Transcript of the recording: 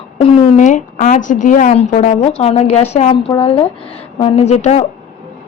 উনুনে আঁচ দিয়ে আম পোড়াবো, কারণ গ্যাসে আম পোড়ালে মানে যেটা।